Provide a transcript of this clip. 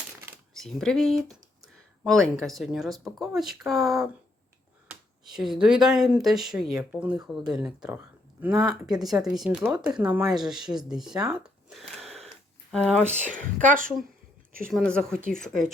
Всім привіт! Маленька сьогодні розпаковочка. Щось доїдаємо те, що є. Повний холодильник трохи. На 58 злотих, на майже 60. Ось кашу. Щось мене захотів.